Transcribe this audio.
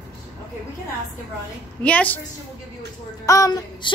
Okay, we can ask him, Ronnie. Yes. Christian will give you a tour during the day.